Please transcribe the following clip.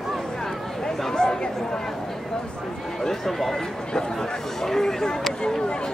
Sounds like are they still vaulting?